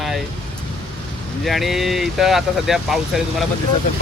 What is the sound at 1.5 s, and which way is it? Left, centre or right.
Speech, centre.